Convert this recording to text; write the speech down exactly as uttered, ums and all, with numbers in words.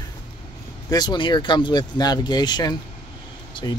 This one here comes with navigation. So you